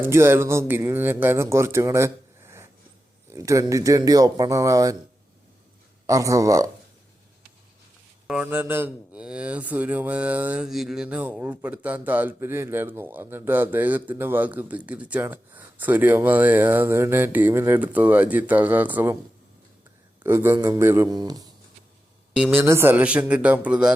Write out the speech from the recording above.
സഞ്ജു ആയിരുന്നു ഗില്ലിനെക്കാളും കുറച്ചും കൂടെ 20-20 ഓപ്പണറാവാൻ അർഹത. അതുകൊണ്ട് തന്നെ സൂര്യകുമാർ ഗില്ലിനെ ഉൾപ്പെടുത്താൻ താല്പര്യമില്ലായിരുന്നു. എന്നിട്ട് അദ്ദേഹത്തിന്റെ വാക്ക് ധിക്കരിച്ചാണ് സൂര്യകുമാർ യാദവിനെ ടീമിലെടുത്തത് അജിത് അഗാർക്കറും ഗൗതം ഗംഭീറും. ടീമിന് സെലക്ഷൻ കിട്ടാൻ പ്രധാന.